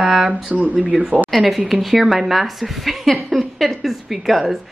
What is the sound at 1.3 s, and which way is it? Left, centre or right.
A woman's voice, centre.